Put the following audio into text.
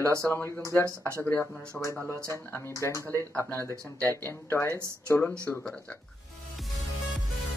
Hello, আসসালামু আলাইকুম viewers, আশা করি আপনারা সবাই ভালো আছেন। আমি ইব্রাহিম খালিল, আপনারা দেখছেন take and toys. চলুন শুরু করা যাক।